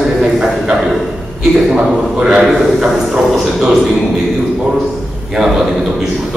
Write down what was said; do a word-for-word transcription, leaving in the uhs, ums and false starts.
Δεν θα υπάρχει κάποιο είτε χρηματοδοτικό εργαλείο, είτε κάποιος τρόπος εντός Δήμου με ιδίους πόρους για να το αντιμετωπίσουμε.